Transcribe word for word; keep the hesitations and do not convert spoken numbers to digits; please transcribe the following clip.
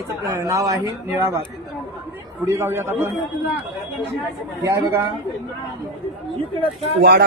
नाव आहे निळाबाग. पुढे जाऊयात आपण. हे आहे बघा वाडा.